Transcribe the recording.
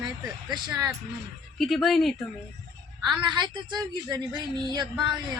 नाही तर कशा आहात म्हणून. किती बहिणी तुम्ही? आम्ही आहे तर चौघी जणी बहिणी, एक भाऊ आहे.